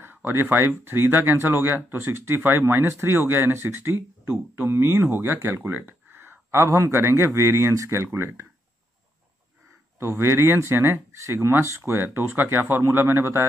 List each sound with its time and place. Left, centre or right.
0.0 s speech: right
9.9 s speech: right
12.0 s speech: right